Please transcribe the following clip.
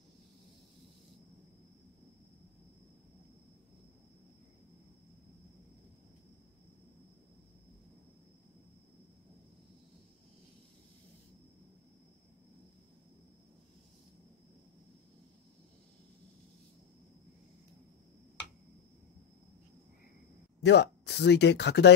では続いて拡大。